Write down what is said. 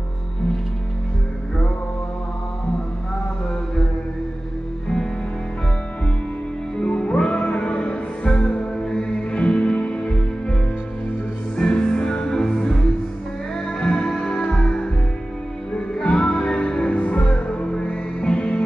To grow another day. The world is turning, the system is twisted, the garden is blooming.